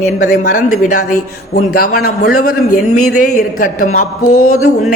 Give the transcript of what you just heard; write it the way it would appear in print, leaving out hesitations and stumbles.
என்பதை மறந்து விடாதே. உன் கவனம் முழுவதும் என் மீதே இருக்கட்டும். அப்போது உன்னை